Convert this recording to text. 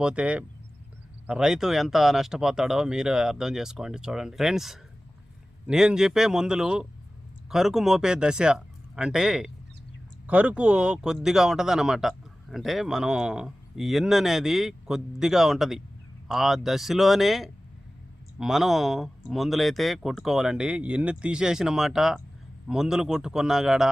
పోతే రైతు ఎంత నష్టపోతాడో మీరు అర్థం చేసుకోండి. చూడండి ఫ్రెండ్స్, నేను చెప్పే మందులు కరుకు మోపే దశ అంటే కరుకు కొద్దిగా ఉంటుంది అన్నమాట. అంటే మనం ఎన్ను అనేది కొద్దిగా ఉంటుంది, ఆ దశలోనే మనం మందులైతే కొట్టుకోవాలండి. ఎన్ని తీసేసిన మాట మందులు కొట్టుకున్నా కాడ.